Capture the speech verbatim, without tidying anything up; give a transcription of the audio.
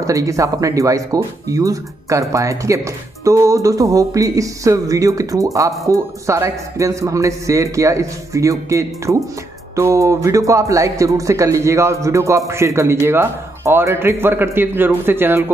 तरीके से आप अपने डिवाइस को यूज़ कर पाएँ, ठीक है। तो दोस्तों होपफुली इस वीडियो के थ्रू आपको सारा एक्सपीरियंस हमने शेयर किया इस वीडियो के थ्रू। तो वीडियो को आप लाइक ज़रूर से कर लीजिएगा और वीडियो को आप शेयर कर लीजिएगा, और ट्रिक वर्क करती है तो ज़रूर से चैनल को।